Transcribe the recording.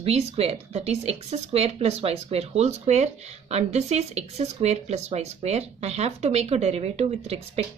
V square, that is x square plus y square whole square, and this is x square plus y square. I have to make a derivative with respect